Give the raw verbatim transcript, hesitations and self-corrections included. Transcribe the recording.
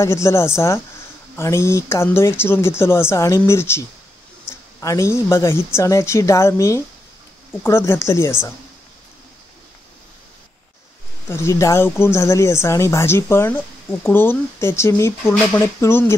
घेतलेला असा आणि कांदो एक चिरून घेतलेलो असा आणि मिरची. आणि बघा ही चण्याची डाळ मी उकडत घातलेली असा. तर ही डाळ उकळून झालेली असा आणि भाजी पण उकडून त्याचे मी पूर्णपणे पिळून घेत.